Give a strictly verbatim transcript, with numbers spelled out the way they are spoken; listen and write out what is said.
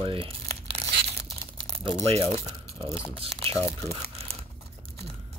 The layout. Oh, this one's childproof.